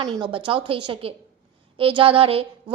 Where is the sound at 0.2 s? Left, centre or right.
Centre.